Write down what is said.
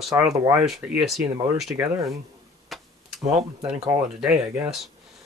Solder the wires for the ESC and the motors together, and, well, then call it a day, I guess.